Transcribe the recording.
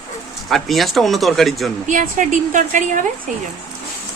আর পেঁয়াজটা অন্য তরকারির জন্য। পেঁয়াজটা ডিম তরকারি হবে সেই জন্য।